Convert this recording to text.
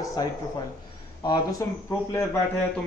Side profile. दोस्तों pro player bat है तो।